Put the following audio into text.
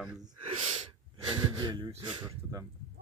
За неделю и все то, что там.